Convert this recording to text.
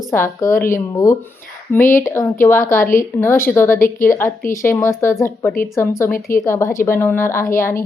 साखर, लिंबू, मीठ किंवा कारली न शिजवता देखील अतिशय मस्त झटपटीत चमचमीत ही भाजी बनवणार आहे. आणि.